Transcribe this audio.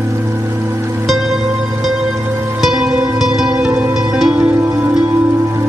(no speech)